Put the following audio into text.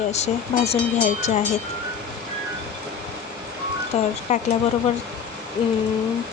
असे भाजून घ्यायचे आहेत. तर टाकल्याबरोबर.